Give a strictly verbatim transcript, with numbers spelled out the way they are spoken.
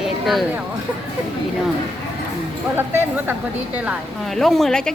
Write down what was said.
เตอร์ พี่น้อง วันละเต้นว่าตันพอดีใจหลาย เออลงมือแล้วจะ